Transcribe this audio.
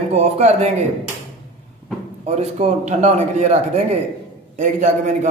को ऑफ कर देंगे और इसको ठंडा होने के लिए रख देंगे। एक जग में निकाल।